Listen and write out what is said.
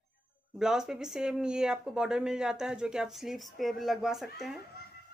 Blouse पे भी same ये आपको बॉर्डर मिल जाता है, जो कि आप स्लीव्स पे लगवा सकते हैं।